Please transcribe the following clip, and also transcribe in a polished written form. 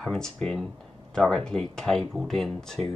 Having to be directly cabled into